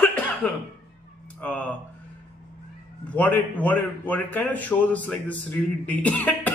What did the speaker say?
What it kind of shows is like this really deep.